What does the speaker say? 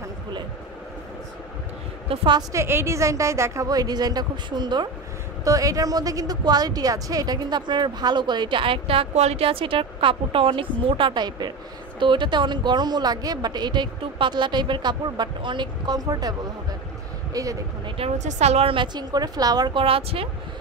খুলে। তো ফার্স্টে এই ডিজাইনটাই দেখাবো। এই ডিজাইনটা খুব সুন্দর। তো এটার মধ্যে কিন্তু কোয়ালিটি আছে, এটা কিন্তু আপনার ভালো কোয়ালিটি। আর একটা কোয়ালিটি আছে, এটার কাপড়টা অনেক মোটা টাইপের, তো এটাতে অনেক গরমও লাগে, বাট এটা একটু পাতলা টাইপের কাপড়, বাট অনেক কমফোর্টেবল হবে। এই যে দেখুন, এটার হচ্ছে সালোয়ার ম্যাচিং করে ফ্লাওয়ার করা আছে।